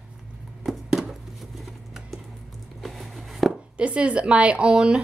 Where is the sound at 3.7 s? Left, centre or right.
Centre.